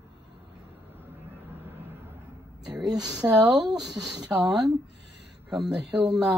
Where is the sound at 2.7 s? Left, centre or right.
Centre.